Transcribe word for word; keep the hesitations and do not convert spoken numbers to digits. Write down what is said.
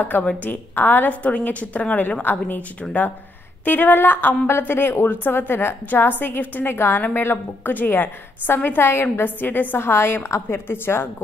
Committee, ആലഫ് തുടങ്ങിയ ചിത്രങ്ങളിലും അഭിനയിച്ചിട്ടുണ്ട്. തിരുവല്ല അമ്പലത്തിലെ ഉത്സവത്തിന് ജാസി ഗിഫ്റ്റിന്റെ ഗാനമേള ബുക്ക് ചെയ്യാൻ സംവിധായകൻ ബ്ലസ്സിയുടെ സഹായം അഭ്യർത്ഥിച്ച്.